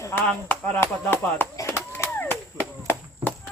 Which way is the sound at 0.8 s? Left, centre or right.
Left.